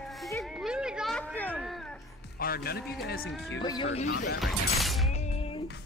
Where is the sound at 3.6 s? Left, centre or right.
Centre.